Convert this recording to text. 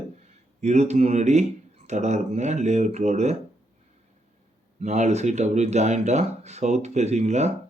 23 அடி தடம் இருக்குங்க. Layout road. நாலு சைட் அப்படியே ஜாயிண்ட்டாக சவுத் ஃபேஸிங்கில்.